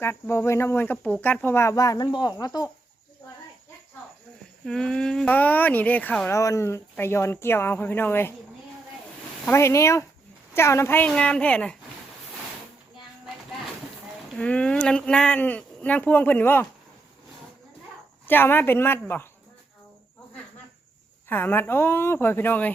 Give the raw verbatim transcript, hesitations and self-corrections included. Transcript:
กัดบ่เว้นน้ำวนกับปูกัดเพราะว่าบ้านมันบ่ออกเนาะตุ๊ อืมอ๋อนี่เด้เข่าเราอันไปย้อนเกี่ยวเอาพ่อพี่น้องเลย เอามาเห็นแนวจะเอาน้ำไผ่งามแท้น่ะ อืมน้ำนานนางพวงเพิ่นนี่บ่ จะเอามาเป็นมัดบ่ หามัดโอ้พ่อพี่น้องเลย